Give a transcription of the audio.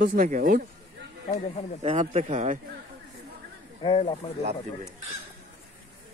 না কে উঠ, হাতটা খা। লাভ দিবে।